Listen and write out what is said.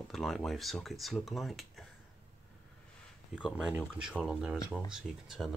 What the Lightwave sockets look like. You've got manual control on there as well, so you can turn them.